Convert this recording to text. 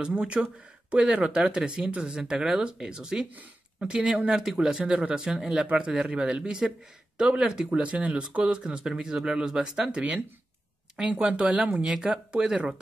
Mucho, puede rotar 360 grados, eso sí. Tiene una articulación de rotación en la parte de arriba del bíceps, doble articulación en los codos que nos permite doblarlos bastante bien. En cuanto a la muñeca, puede rotar.